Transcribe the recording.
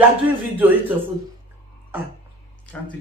You are doing video, eat your food. Ah. Can't.